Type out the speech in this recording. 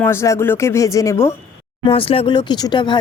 মশলাগুলোকে ভেজে নেব। মশলাগুলো কিছুটা।